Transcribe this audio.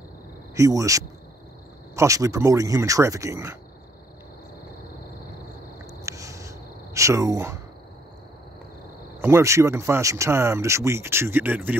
He was possibly promoting human trafficking. So I'm going to see if I can find some time this week to get that video.